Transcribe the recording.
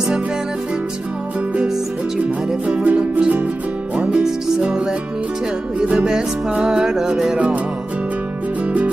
A benefit to all of this that you might have overlooked or missed, so let me tell you the best part of it all.